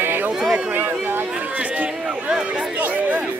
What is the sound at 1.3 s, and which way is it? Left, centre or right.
Speech, right.